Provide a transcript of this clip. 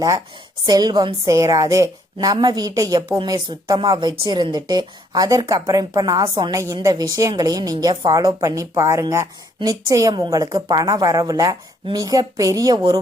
செல்வம் சேராது. நம்ம வீட்டை எப்பவுமே சுத்தமாக வச்சிருந்துட்டு அதற்கப்புறம் இப்போ நான் சொன்ன இந்த விஷயங்களையும் நீங்கள் ஃபாலோ பண்ணி பாருங்க. நிச்சயம் உங்களுக்கு பண வரவுல மிக பெரிய ஒரு